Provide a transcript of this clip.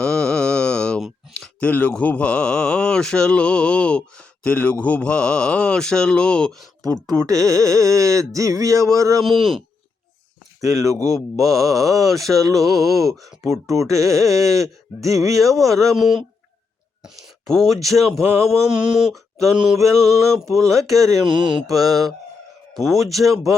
తెలుగు భాషలో, తెలుగు భాషలో పుట్టుటే దివ్యవరము. తెలుగు భాషలో పుట్టుటే దివ్యవరము. పూజ్య భావము తను వెల్ల పులకరింప, పూజ్య.